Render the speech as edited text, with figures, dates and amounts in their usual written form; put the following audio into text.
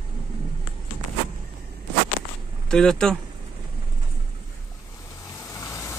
तो दोस्तों।